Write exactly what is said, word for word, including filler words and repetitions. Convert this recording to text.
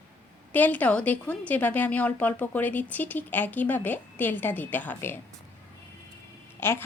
তেলটাও দেখুন যেভাবে আমি অল্প অল্প করে দিচ্ছি, ঠিক একইভাবে তেলটা দিতে হবে। এক।